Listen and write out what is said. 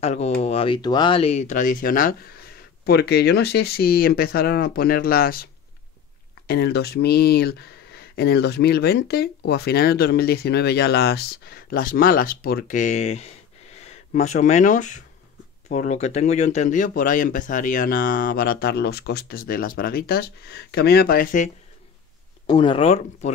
Algo habitual y tradicional, porque yo no sé si empezaron a ponerlas en el 2000, en el 2020 o a finales del 2019 ya las malas, porque más o menos, por lo que tengo yo entendido, por ahí empezarían a abaratar los costes de las braguitas, que a mí me parece un error.